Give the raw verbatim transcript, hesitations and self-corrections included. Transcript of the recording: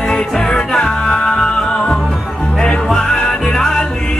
Tear down? And why did I leave?